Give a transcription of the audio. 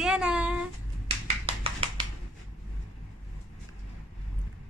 Sienna.